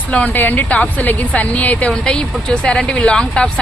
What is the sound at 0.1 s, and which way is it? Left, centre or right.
A woman's voice, centre.